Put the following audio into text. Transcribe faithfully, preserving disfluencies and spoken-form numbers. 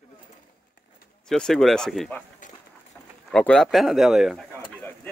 Deixa eu segurar essa aqui. Procura a perna dela aí, ó.